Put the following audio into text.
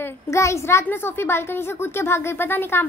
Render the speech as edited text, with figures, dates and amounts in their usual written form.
Guys रात में Sophie balcony से कूद के भाग गई, पता नहीं कहाँ।